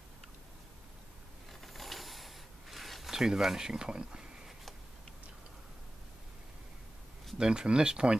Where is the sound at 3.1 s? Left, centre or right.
Centre.